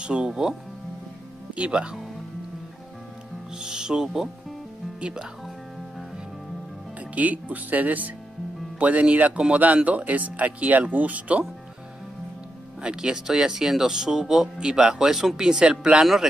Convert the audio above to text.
Subo y bajo, subo y bajo. Aquí ustedes pueden ir acomodando, es aquí al gusto. Aquí estoy haciendo subo y bajo. Es un pincel plano.